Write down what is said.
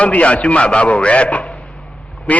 သိအောင်ရှုမှတ်သွားဖို့ပဲ။ မ